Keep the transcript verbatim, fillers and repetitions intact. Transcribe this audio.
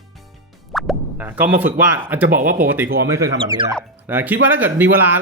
นะก็มาฝึกวาดอาจจะบอกว่าปกติครูออมไม่เคยทำแบบนี้นะนะคิดว่าถ้าเกิดมีเวลา